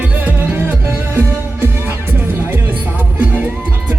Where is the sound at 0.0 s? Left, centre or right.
Right.